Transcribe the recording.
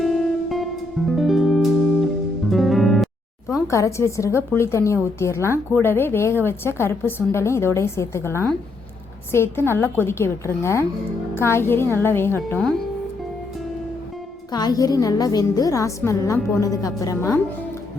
இப்போ கரைச்சி வச்சுருக்க புளி தண்ணியை ஊற்றிடலாம். கூடவே வேக வச்ச கருப்பு சுண்டலையும் இதோடய சேர்த்துக்கலாம். சேர்த்து நல்லா கொதிக்க விட்டுருங்க. காய்கறி நல்லா வேகட்டும். காய்கறி நல்லா வெந்து ராஸ்மெல்லாம் போனதுக்கு அப்புறமா